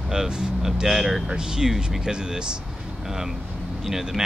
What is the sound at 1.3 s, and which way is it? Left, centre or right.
Speech, centre.